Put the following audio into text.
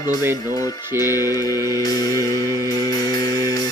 De noche.